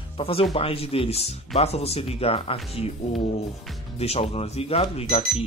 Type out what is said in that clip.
Para fazer o bind deles, basta você ligar aqui deixar os drones ligados, ligar aqui.